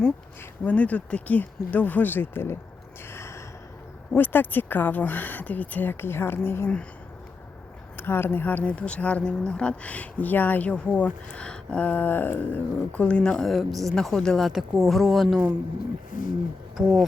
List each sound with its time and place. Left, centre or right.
0.6 s speech: left
3.1 s gasp: left
4.1 s speech: left
7.9 s speech: left; by 15.4 s centre
16.7 s speech: centre